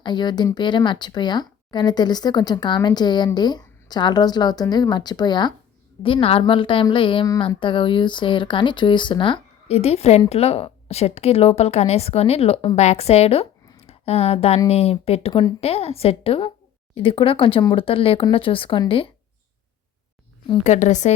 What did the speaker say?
అయ్యో, దీని పేరే మర్చిపోయా, కానీ తెలిస్తే కొంచెం కామెంట్ చేయండి. చాలా రోజులు అవుతుంది, మర్చిపోయా. ఇది నార్మల్ టైంలో ఏం అంతగా యూజ్ చేయరు, కానీ చూపిస్తున్నా. ఇది ఫ్రంట్లో షర్ట్కి లోపలికి అనేసుకొని బ్యాక్ సైడ్ దాన్ని పెట్టుకుంటే సెట్. ఇది కూడా కొంచెం ముడతలు లేకుండా చూసుకోండి. ఇంకా డ్రెస్.